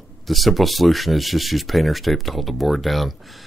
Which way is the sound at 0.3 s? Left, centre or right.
Centre.